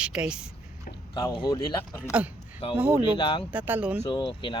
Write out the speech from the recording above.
Guys. Kahuhuli lang. Ah, mahulog. Kahuhuli lang. Tatalon. So,